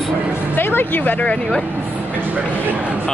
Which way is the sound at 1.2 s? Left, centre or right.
Left.